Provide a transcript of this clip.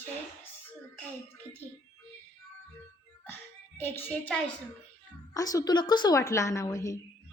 काय किती? 140 रुपये. असं तुला कसं वाटलं आणावं हे?